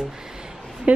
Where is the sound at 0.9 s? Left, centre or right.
Right.